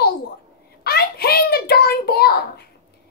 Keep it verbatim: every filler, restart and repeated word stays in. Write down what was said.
I'm paying the darn bar.